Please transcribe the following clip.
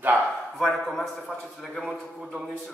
Da. Vă recomand să faceți legământul cu Domnul Iisus.